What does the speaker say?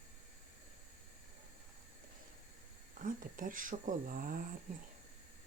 А тепер шоколадний.